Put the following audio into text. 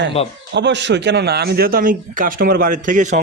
সম্ভব? অবশ্যই, কেন না, আমি যেহেতু আমি কাস্টমার বাড়ির থেকে।